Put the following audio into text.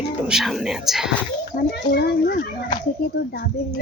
একদম সামনে আছে। মানে ওরা না থেকে তো ডাবের।